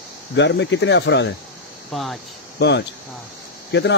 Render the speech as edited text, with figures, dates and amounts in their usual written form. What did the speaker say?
घर में कितने अफराद हैं? 5। 5। हाँ। कितना?